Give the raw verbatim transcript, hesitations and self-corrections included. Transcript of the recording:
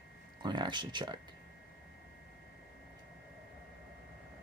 Let me actually check.